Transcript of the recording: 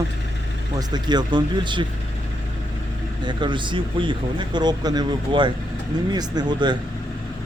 Ось такий автомобільчик. Я кажу, сів, поїхав. Ні коробка не вибиває, ні міст не гуде.